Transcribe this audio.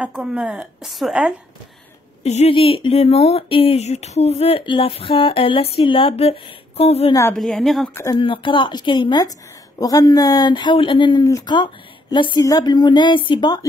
معكم السؤال. Je lis le mot et je trouve la syllabe convenable. يعني غنقرا الكلمات وغنحاول انني نلقى la syllabe المناسبة.